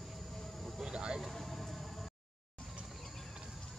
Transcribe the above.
អង្គុយតែឯង។